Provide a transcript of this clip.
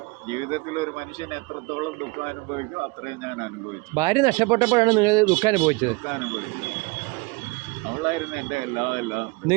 ജീവിതത്തിൽ ഒരു മനുഷ്യൻ എത്രത്തോളം ദുഃഖം അനുഭവിക്കും അത്രയും ഞാൻ അനുഭവിച്ചു. ഭാര്യ നഷ്ടപ്പെട്ടപ്പോഴാണ് നിങ്ങൾ ദുഃഖം അനുഭവിച്ചത്. ദുഃഖം അനുഭവിച്ചു. അവളായിരുന്നു എന്റെ എല്ലാം എല്ലാം.